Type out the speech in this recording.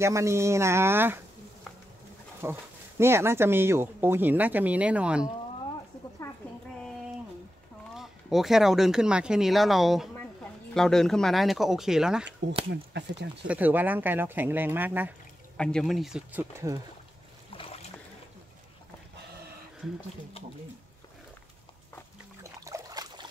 มณีนะ โอ้เนี่ยน่าจะมีอยู่ปูหินน่าจะมีแน่นอน สุขภาพแข็งแรง โอ้แค่เราเดินขึ้นมาแค่นี้แล้วเราเดินขึ้นมาได้เนี่ยก็โอเคแล้วนะ โอ้มันอัศจรรย์สุด ถือว่าร่างกายเราแข็งแรงมากนะ อัญมณีสุดๆเธอ ฉันนึกว่าเป็นของเล่น